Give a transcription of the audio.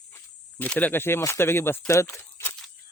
मित्र कसे मस्तपैकी बसतात.